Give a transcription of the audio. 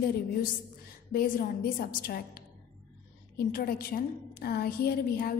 The reviews based on this abstract. Introduction. Here we have